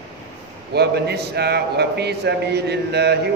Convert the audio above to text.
Wa fi sabilillahi.